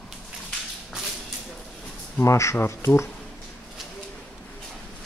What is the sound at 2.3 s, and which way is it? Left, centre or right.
Speech, left.